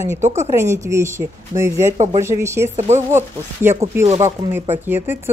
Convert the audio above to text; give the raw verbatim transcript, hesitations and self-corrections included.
Не только хранить вещи, но и взять побольше вещей с собой в отпуск. Я купила вакуумные пакеты.